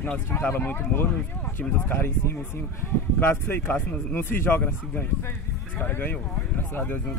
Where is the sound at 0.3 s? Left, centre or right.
Left.